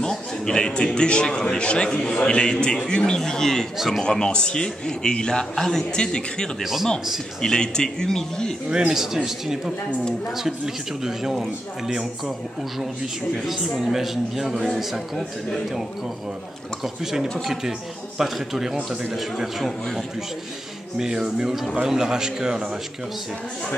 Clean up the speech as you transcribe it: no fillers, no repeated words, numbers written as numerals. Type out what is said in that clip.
Il a été d'échec en échec, il a été humilié comme romancier et il a arrêté d'écrire des romans. Il a été humilié. Oui, mais c'était une époque où... Parce que l'écriture de Vian, elle est encore aujourd'hui subversive. On imagine bien que dans les années 50, elle était encore plus à une époque qui n'était pas très tolérante avec la subversion en plus. Mais aujourd'hui, par exemple, l'Arrache-Cœur, c'est...